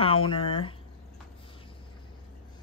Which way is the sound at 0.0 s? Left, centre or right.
Centre.